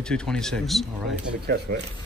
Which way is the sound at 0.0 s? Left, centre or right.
Centre.